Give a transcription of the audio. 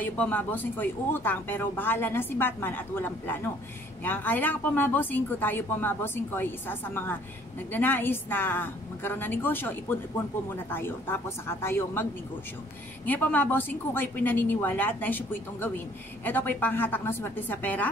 Tayo po mga bossing ko ay uutang pero bahala na si Batman at walang plano. Yan, kailangan po mga bossing ko, tayo po mga bossing ko ay isa sa mga nagnanais na magkaroon ng negosyo, ipon-ipon po muna tayo. Tapos saka tayo magnegosyo. Ngayon po mga bossing ko, kayo po naniniwala at nais po itong gawin. Ito po ay panghatak ng swerte sa pera.